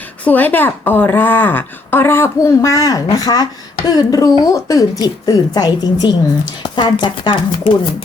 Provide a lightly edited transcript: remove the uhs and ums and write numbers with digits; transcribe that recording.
สวยแบบออร่า ออร่าพุ่งมากนะคะ ตื่นรู้ตื่นจิตตื่นใจจริง ๆ การจัดการของคุณ